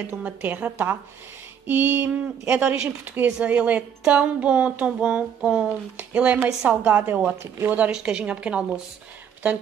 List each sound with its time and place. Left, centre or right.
0.2 s a woman's voice: centre
2.4 s a woman's voice: centre